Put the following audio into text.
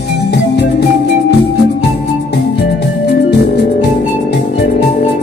(no speech)